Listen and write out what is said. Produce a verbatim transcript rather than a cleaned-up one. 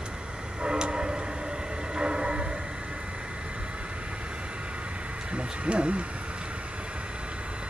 Once again,